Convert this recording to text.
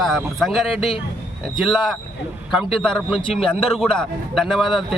సంగారెడ్డి జిల్లా కమిటీ తరపు నుంచి మీ అందరూ కూడా ధన్యవాదాలు.